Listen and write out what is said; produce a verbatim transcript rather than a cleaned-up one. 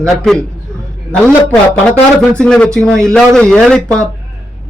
நட்பில் நல்ல ப பணக்கார ஃப்ரெண்ட்ஸுங்களை வச்சுக்கணும். இல்லாத ஏழை ப.